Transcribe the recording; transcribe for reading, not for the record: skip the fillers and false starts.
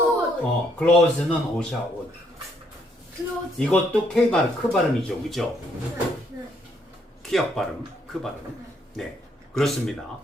Clothes는 옷이야, 옷. Clothes. 이것도 K 발음, 크 발음이죠, 그죠? 네. 키역 발음, 크 발음. 네, 그렇습니다.